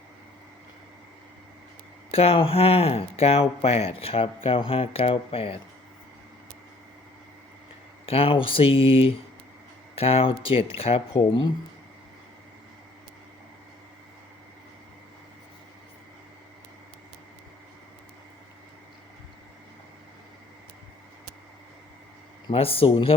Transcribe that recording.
95 98 ครับ 95 98 94 97 ครับผม มา0ครับ